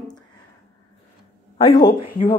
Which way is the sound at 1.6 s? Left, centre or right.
Left.